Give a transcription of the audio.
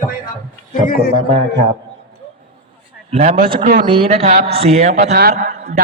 ขอบคุณมากๆครับ และเมื่อสักครู่นี้นะครับ เสียงประทัด